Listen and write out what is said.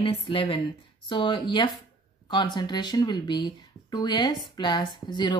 Minus 11. So F concentration will be 2S plus 0.